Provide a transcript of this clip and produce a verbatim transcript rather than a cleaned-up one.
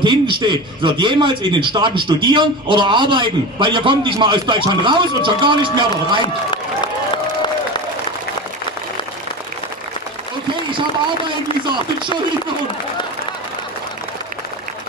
Hinten steht, wird jemals in den Staaten studieren oder arbeiten, weil ihr kommt nicht mal aus Deutschland raus und schon gar nicht mehr dort rein. Okay, ich habe arbeiten gesagt, Entschuldigung.